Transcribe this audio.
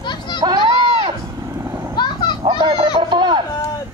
Kanan! Okay, prepare to land.